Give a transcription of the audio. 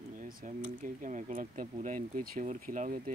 ये सब मिलके क्या मेरे को लगता है पूरा इनको ही 6 ओवर खिलाओगे तो।